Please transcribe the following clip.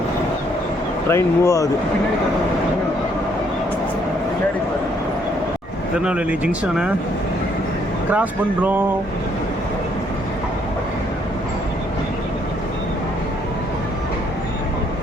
Train move ஆகுது. Tirunelveli ஜங்ஷனை cross பண்ணுறோம்.